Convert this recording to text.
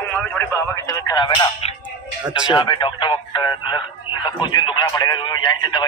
अभी थोड़ी बाबा की तबीयत खराब है ना। अच्छा। तो यहाँ पे डॉक्टर वॉक्टर मतलब कुछ दिन रुकना पड़ेगा क्योंकि यहीं से दवाई।